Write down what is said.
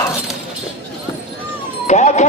కేక.